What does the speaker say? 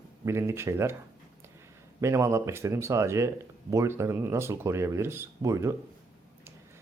Bilindik şeyler. Benim anlatmak istediğim sadece boyutlarını nasıl koruyabiliriz buydu.